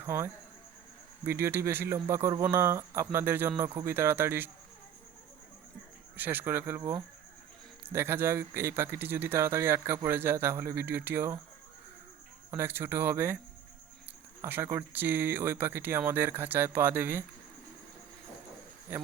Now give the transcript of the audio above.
হয়। ভিডিওটি বেশি লম্বা করব না, আপনাদের জন্য খুবই তাড়াতাড়ি শেষ করে ফেলবো। দেখা যাক, এই পাখিটি যদি তাড়াতাড়ি আটকা পড়ে যায় তাহলে ভিডিওটিও অনেক ছোট হবে। আশা করছি ওই পাখিটি আমাদের খাঁচায় পা দেবে।